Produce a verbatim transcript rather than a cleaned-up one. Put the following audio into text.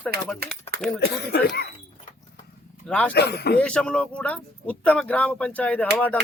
కాబట్టి నేను చూపించే రాష్ట్రం, దేశంలో కూడా ఉత్తమ గ్రామ పంచాయతీ అవార్డు.